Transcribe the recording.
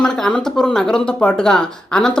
మనకి అనంతపురం నగరంతో పాటుగా అనంతపురం.